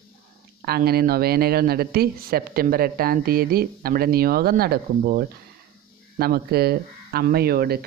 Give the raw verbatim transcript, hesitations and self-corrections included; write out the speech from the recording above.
അങ്ങനെ നൊവേനകൾ നടത്തി സെപ്റ്റംബർ എട്ടാം തീയതി നമ്മുടെ നിയോഗം നടക്കുമ്പോൾ നമുക്ക് അമ്മയോട്.